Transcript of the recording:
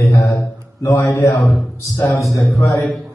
They had no idea how to establish their credit.